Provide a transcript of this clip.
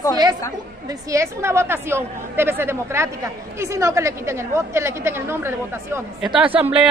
Si es una votación, debe ser democrática, y si no, que le quiten el voto, que le quiten el nombre de votaciones. Esta asamblea.